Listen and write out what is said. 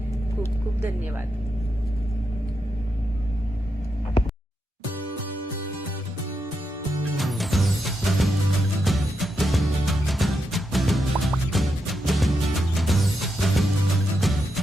खूप खूप धन्यवाद.